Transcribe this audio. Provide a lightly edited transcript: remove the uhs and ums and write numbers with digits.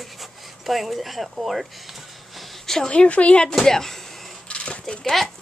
Playing with it hard. So here's what you have to do. To get.